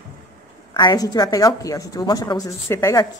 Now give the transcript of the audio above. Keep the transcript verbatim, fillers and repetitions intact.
Aí, a gente vai pegar o quê? A gente vou mostrar pra vocês. Você pega aqui.